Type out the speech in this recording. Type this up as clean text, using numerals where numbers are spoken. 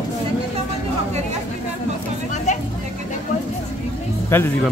Ya les digo.